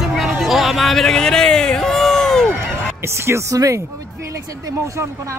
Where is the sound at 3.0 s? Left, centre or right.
Right.